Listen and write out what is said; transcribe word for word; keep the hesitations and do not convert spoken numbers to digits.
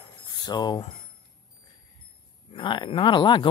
So, not, not a lot going.